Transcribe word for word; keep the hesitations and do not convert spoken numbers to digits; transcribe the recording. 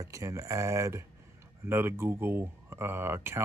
I can add another Google uh, account.